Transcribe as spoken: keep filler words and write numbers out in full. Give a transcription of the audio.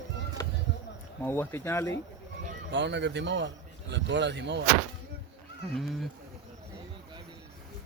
મહુવાથી ક્યાં લઈ? ભાવનગરથી મવા, એટલે ધોળાથી મવા. હમ.